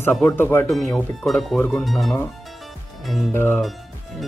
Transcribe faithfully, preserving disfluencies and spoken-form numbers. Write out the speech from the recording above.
సపోర్ట్తో పాటు మీ ఓపిక కూడా కోరుకుంటున్నాను. అండ్.